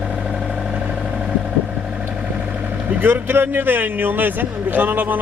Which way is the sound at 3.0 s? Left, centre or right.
Right.